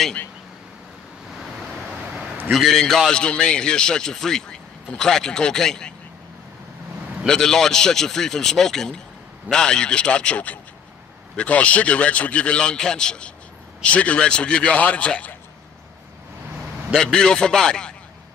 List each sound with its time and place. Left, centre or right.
2.5 s a man's voice: centre
7.2 s a man's voice: centre
16.9 s a man's voice: centre